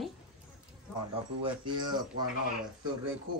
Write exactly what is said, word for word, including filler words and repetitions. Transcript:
တော့ပူဝစီကွာနော်ဝစရေခု။